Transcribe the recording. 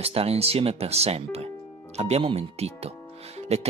Stare insieme per sempre. Abbiamo mentito.